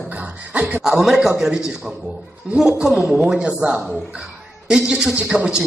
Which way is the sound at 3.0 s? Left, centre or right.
Centre.